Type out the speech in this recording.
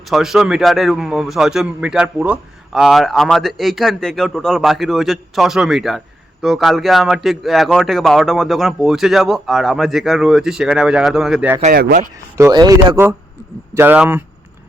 600 মিটারের, 600 মিটার পুরো। আর আমাদের এইখান থেকেও টোটাল বাকি রয়েছে 600 মিটার। তো কালকে আমার ঠিক 11 থেকে 12টার মধ্যে ওখানে পৌঁছে যাব। আর আমরা যেখানে রয়েছি সেখানে আমি জায়গাটা তোমাকে দেখাই একবার। তো এই দেখো যারা।